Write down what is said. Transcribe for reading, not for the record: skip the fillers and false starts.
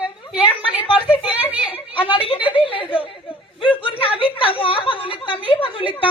ఏమని పరిస్థితి ఏమి అని అడిగినది లేదు. ఊరికే అవి ఇస్తాము, ఆ పదవులు ఇస్తాము, ఈ పదవులు ఇస్తాము.